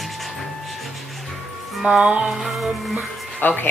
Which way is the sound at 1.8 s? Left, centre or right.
Centre.